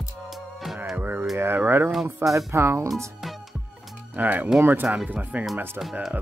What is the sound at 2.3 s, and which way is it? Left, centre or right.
Speech, right.